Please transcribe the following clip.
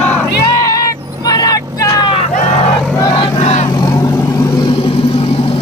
एक मराठा.